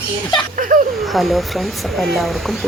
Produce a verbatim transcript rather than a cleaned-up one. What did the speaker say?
Hello friends, അപ്പോൾ എല്ലാവർക്കും.